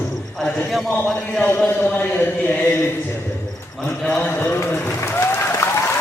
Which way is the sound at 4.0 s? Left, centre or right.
Centre.